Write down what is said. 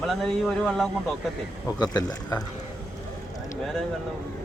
നമ്മളന്നേരം ഈ ഒരു വെള്ളം കൊണ്ട് ഒക്കത്തില്ല. ഒക്കത്തില്ല. അതിന് വേറെ വെള്ളം.